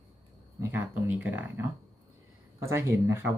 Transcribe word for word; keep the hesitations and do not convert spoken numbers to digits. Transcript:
นะครับตรงนี้ก็ได้เนาะ ก็จะเห็นนะครับ